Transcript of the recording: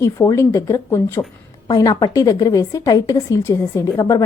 ఈ ఫోల్డింగ్ దగ్గర కొంచెం పైన పట్టీ దగ్గర వేసి టైట్గా సీల్ చేసేసేయండి. రబ్బర్.